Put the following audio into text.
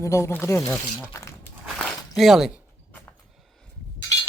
Burada odun kırıyorum ya sonra. Ne alayım?